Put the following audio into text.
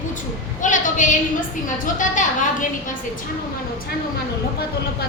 પૂછું. ઓલા તો બે એની મસ્તીમાં જોતા હતા. વાઘ એની પાસે છાનો માનો છાનો માનો લપાતો લપાતો.